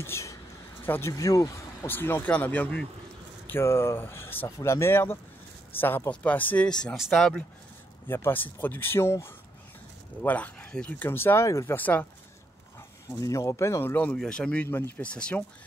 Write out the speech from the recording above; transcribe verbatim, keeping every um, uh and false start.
Faire du bio au Sri Lanka, on a bien vu que ça fout la merde, ça rapporte pas assez, c'est instable, il n'y a pas assez de production. Voilà, des trucs comme ça. Ils veulent faire ça en Union européenne, en Hollande où il n'y a jamais eu de manifestation.